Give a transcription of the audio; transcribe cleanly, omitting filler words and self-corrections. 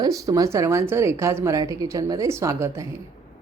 तुम्हा सर्वांचं रेखाज मराठी किचनमध्ये स्वागत आहे.